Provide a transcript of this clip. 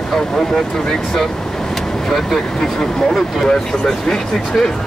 Wo wir unterwegs sind. Schaut euch dieses Monitor ist das Wichtigste.